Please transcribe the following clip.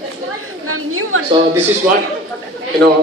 So this is what, you know.